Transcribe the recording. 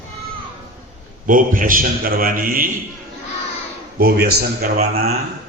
બહુ ફેશન કરવાની, બહુ વ્યસન કરવાના.